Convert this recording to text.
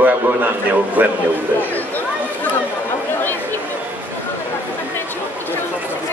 Jakby na mnie, we mnie uderzył.